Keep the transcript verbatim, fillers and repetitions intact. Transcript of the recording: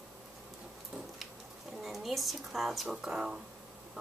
And then these two clouds will go